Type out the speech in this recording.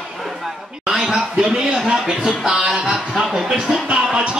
ไม้ครับ เดี๋ยวนี้แหละครับ เป็นซุปตาแล้วครับ ครับผมเป็นซุปตาปลาช่อน